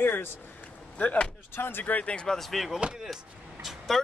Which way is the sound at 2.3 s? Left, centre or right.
Centre.